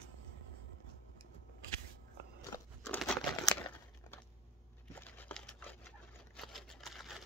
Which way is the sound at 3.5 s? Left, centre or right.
Centre.